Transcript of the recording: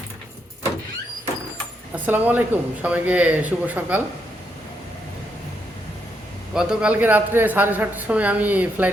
আসসালামু আলাইকুম, সবাইকে শুভ সকাল। গতকালকে রাত্রে 7:30টার সময় আমি ফ্লাইট।